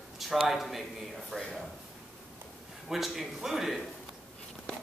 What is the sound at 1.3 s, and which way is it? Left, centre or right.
Speech, centre.